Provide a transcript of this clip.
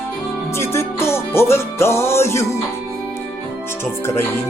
Діти то повертають, що в країні.